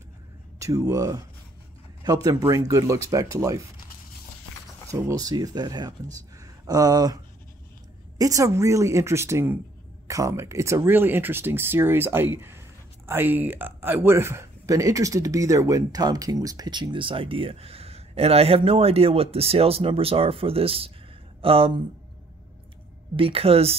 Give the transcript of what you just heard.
to help them bring Good Looks back to life. So we'll see if that happens. It's a really interesting comic. It's a really interesting series. I would have been interested to be there when Tom King was pitching this idea. And I have no idea what the sales numbers are for this, because